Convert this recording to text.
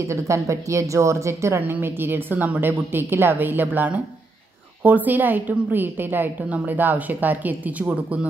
ചെയ്തെടുക്കാൻ പറ്റിയ georgette running materials നമ്മുടെ ബുട്ടീക്കിൽ അവൈലബിൾ ആണ്. ഹോൾസെയിലായിട്ടും റീറ്റെയിലായിട്ടും നമ്മളിത് ആവശ്യക്കാർക്ക് എത്തിച്ചു കൊടുക്കുന്നു.